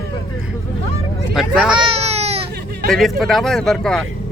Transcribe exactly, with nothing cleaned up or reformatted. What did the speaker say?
Оце. Тобі сподобалось, Барко?